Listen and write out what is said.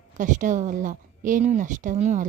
ಕಷ್ಟವಲ್ಲ, ಏನೂ ನಷ್ಟವೂ ಅಲ್ಲ.